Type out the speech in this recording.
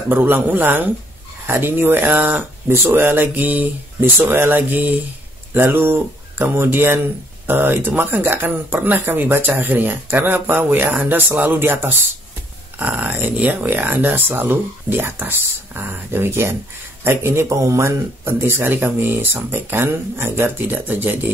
Berulang-ulang, hari ini WA, besok WA lagi, besok WA lagi, lalu kemudian itu maka nggak akan pernah kami baca akhirnya. Karena apa? WA Anda selalu di atas. Ini ya, WA Anda selalu di atas. Demikian. Baik, ini pengumuman penting sekali kami sampaikan agar tidak terjadi.